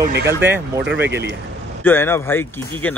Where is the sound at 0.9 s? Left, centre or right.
Right.